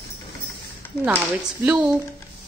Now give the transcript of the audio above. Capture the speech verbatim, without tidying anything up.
Now it's blue.